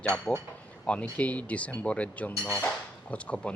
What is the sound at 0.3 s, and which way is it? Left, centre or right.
Speech, centre.